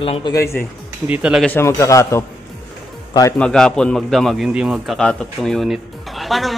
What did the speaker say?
Lang to guys eh. Hindi talaga siya magkakatop. Kahit maghapon, magdamag, hindi magkakatop tong unit. Paano?